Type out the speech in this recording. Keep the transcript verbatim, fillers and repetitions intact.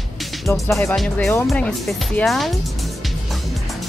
Los trajes de baños de hombre en especial.